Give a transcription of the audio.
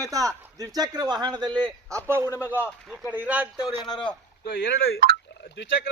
ದ್ವಿಚಕ್ರ ವಾಹನದಲ್ಲಿ ಹಬ್ಬ ಹುಣ್ಣಿಮೆಗೋ ಈ ಕಡೆ ಇರಾಂತವ್ರು ಏನಾರು ಎರಡು ದ್ವಿಚಕ್ರ.